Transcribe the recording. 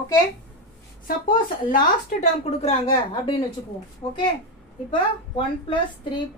Okay, suppose last term கொடுக்குறாங்க அப்படின்னு வச்சுக்குவோம். ஓகே, இப்போ 1 + 3.